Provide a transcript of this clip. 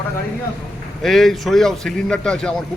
এই সরে যাও, সিলিন্ডারটা আছে আমার খুব।